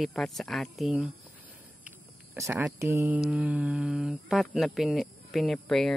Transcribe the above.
Lipat sa ating pot na pinrepare.